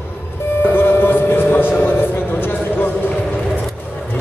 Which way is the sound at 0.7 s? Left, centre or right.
Left.